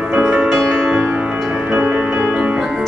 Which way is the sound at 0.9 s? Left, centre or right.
Right.